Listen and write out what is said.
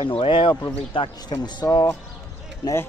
Noel, aproveitar que estamos só, né?